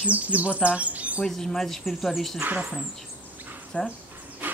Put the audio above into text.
De botar coisas mais espiritualistas para frente, certo?